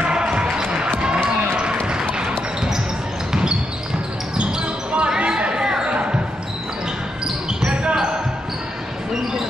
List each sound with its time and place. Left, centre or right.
0.0 s basketball bounce: right
4.5 s basketball bounce: right
5.1 s a sound: centre
7.6 s basketball bounce: right